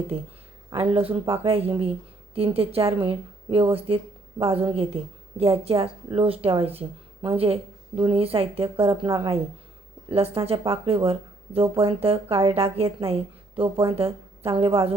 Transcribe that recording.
घेते आणि लसूण पाकळ्याही मी 3 ते 4 मिनिट व्यवस्थित भाजून घेते. गॅसची आच लोच ठेवायची, म्हणजे दोन्ही साहित्य करपणार नाही. लसणाच्या पाकळीवर जोपर्यंत काळे डाग येत नाही तोपर्यंत चांगले भाजून.